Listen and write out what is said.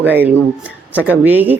కూరగాయలు చక్కగా వేగి.